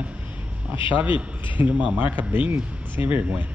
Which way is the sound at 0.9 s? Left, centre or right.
Right.